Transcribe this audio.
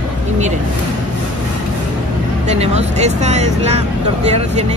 Y miren, tenemos, esta es la tortilla recién